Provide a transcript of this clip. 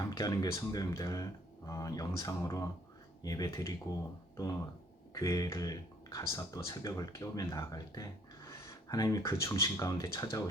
함께하는 교회 성도님들 영상으로 예배 드리고 또 교회를 가서 또 새벽을 깨우며 나아갈 때 하나님이 그 중심 가운데 찾아오셔.